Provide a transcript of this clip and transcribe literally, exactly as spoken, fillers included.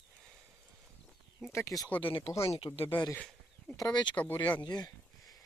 Ну, такі сходи непогані, тут де берег. Ну, травичка, бур'ян є.